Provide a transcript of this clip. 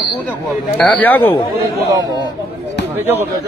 အဲဗျာကို 9000ပေါ့။